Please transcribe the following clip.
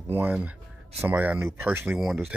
One, somebody I knew personally wanted to